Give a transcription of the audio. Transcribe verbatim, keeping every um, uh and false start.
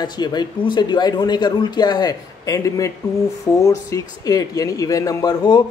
चाहिए। भाई टू से डिवाइड होने का रूल क्या है, एंड में to four six eight यानी इवन नंबर हो।